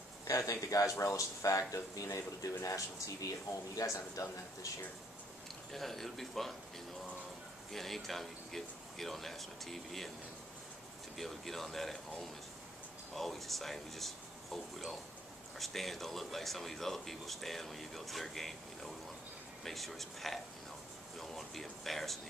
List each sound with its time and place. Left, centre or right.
0.3 s speech: left
5.7 s speech: centre
7.7 s speech: centre
11.1 s speech: centre